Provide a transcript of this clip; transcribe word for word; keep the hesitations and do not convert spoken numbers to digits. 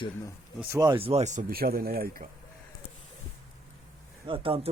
No, no złaź, złaź sobie, siadaj na jajka. A tamte.